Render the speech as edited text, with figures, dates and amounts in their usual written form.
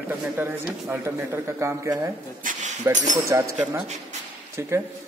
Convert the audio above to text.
Alternator है जी। Alternator का काम क्या है? बैटरी को चार्ज करना, ठीक है।